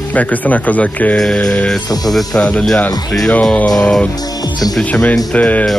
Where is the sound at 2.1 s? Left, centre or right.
Centre.